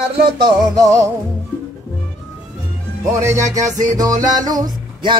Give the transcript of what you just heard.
Todo. Por ella que ha sido la luz.